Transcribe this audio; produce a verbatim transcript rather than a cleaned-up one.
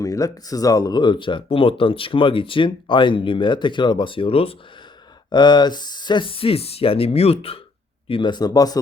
Ile sıcaklığı ölçer. Bu moddan çıkmak için aynı düğmeye tekrar basıyoruz. Ee, sessiz yani mute düğmesine basılı.